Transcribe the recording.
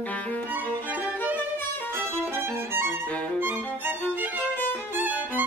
(no speech)